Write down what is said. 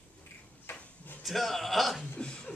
Duh.